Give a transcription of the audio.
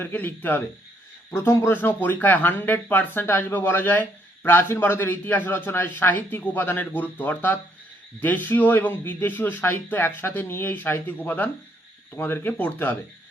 লিখতে হবে। প্রথম প্রশ্ন পরীক্ষায় 100% আসবে বলা যায়। প্রাচীন ভারতের ইতিহাস রচনায় সাহিত্যিক উপাদানের গুরুত্ব, অর্থাৎ দেশীয় এবং বিদেশীয় সাহিত্য একসাথে নিয়ে এই সাহিত্যিক উপাদান তোমাদেরকে পড়তে হবে।